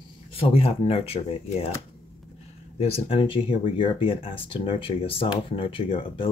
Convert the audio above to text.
So we have nurture it, yeah. There's an energy here where you're being asked to nurture yourself, nurture your ability.